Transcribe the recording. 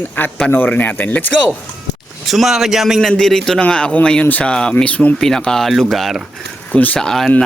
At panoorin natin. Let's go! So mga kajaming, nandirito na nga ako ngayon sa mismong pinakalugar kung saan.